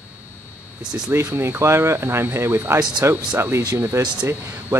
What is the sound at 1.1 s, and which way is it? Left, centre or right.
Speech, right.